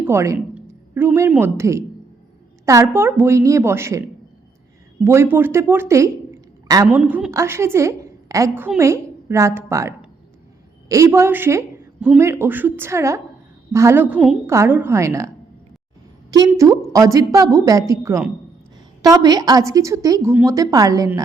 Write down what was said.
করেন রুমের মধ্যেই। তারপর বই নিয়ে বসেন। বই পড়তে পড়তেই এমন ঘুম আসে যে এক ঘুমেই রাত পার। এই বয়সে ঘুমের ওষুধ ছাড়া ভালো ঘুম কারোর হয় না, কিন্তু অজিতবাবু ব্যতিক্রম। তবে আজ কিছুতেই ঘুমোতে পারলেন না।